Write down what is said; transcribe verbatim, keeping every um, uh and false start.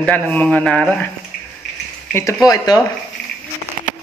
Ganda ng mga nara. Ito po, ito.